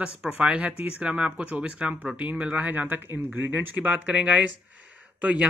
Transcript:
Profile है, 30 ग्राम में आपको 24 ग्राम प्रोटीन मिल रहा है। जहां तक इंग्रेडिएंट्स की बात करें गाइस, तो यहाँ।